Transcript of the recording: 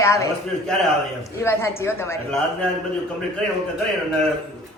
આવે. વસ્તુ ક્યારે આવે એમ. એ વાત સાચી હો તમારી. એટલે આજને આજ બધું કમ્પ્લીટ કરીને, ઓકે કરીને અને.